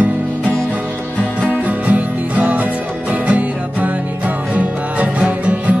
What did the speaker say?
तिमी यति हट छौ कि हेर पानी पनि पाक्दैन।